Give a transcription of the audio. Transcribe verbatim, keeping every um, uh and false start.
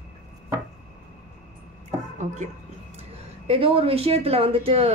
Okay, ஏதோ ஒரு விஷயத்தில் வந்துட்டு.